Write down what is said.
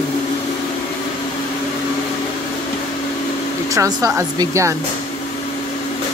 The transfer has begun.